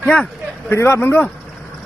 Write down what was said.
เนี่ยขึ้นอีกรอบหนึ่งดู